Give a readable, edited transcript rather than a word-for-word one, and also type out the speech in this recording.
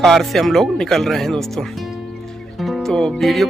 Car से हम लोग निकल रहे हैं दोस्तों। तो वीडियो।